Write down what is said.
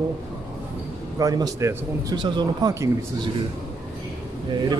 がありまして、そこの駐車場のパーキングに通じる、エレベ